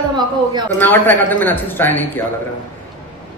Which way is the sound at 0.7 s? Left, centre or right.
Centre.